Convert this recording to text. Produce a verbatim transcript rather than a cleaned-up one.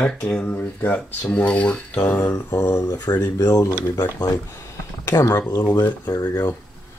And we've got some more work done on the Freddy build. Let me back my camera up a little bit. There we go.